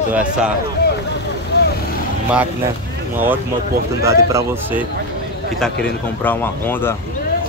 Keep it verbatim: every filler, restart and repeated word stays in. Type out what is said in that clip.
Essa máquina, uma ótima oportunidade para você que está querendo comprar uma Honda.